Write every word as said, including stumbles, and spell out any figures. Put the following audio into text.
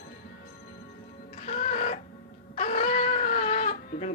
I'm gonna.